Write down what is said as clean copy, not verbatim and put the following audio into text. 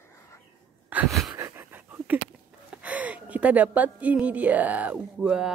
Oke. Kita dapat ini dia. Wow.